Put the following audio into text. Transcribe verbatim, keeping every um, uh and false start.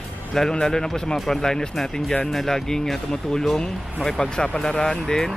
Lalong-lalo na po sa mga frontliners natin dyan na laging uh, tumutulong, makipagsapalaran din.